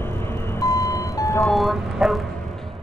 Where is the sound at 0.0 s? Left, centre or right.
Left.